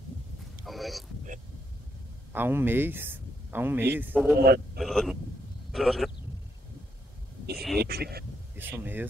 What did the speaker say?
Há um mês. Há um mês. Isso mesmo.